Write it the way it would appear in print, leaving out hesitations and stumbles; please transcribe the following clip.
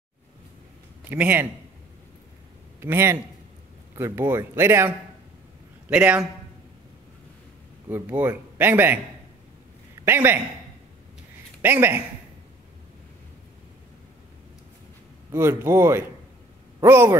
Give me a hand. Give me a hand. Good boy. Lay down. Lay down. Good boy. Bang, bang. Bang, bang. Bang, bang. Good boy. Roll over.